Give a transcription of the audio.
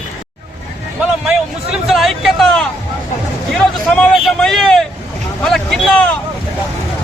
మన ముస్లింస్ ఐక్యత ఈరోజు సమావేశమయ్యి మన కింద.